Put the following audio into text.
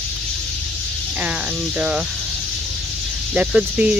And leopards भी।